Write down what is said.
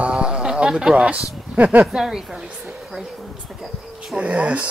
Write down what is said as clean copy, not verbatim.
On the grass. Very, very slippery once they get trodden on.